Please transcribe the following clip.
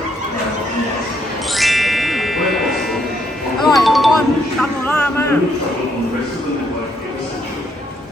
อร่อยทุกคนตามโนล่ามาก Travel on the rest of the network if essential.